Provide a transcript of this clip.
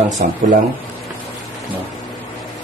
Sample lang. No?